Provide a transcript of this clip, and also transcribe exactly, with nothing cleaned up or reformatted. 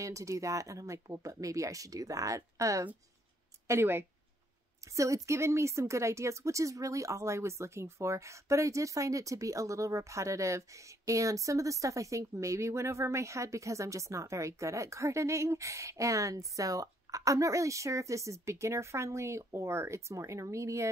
To do that. And I'm like, well, but maybe I should do that. Um, anyway, so it's given me some good ideas, which is really all I was looking for, but I did find it to be a little repetitive, and some of the stuff I think maybe went over my head because I'm just not very good at gardening. And so I'm not really sure if this is beginner friendly or it's more intermediate.